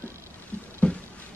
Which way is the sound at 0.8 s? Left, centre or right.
Left.